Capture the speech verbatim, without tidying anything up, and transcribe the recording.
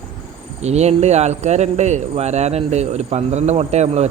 ഇനിയുണ്ട് ആൾക്കാരുണ്ട്, വരാനുണ്ട്. ഒരു പന്ത്രണ്ട് മുട്ട നമ്മൾ.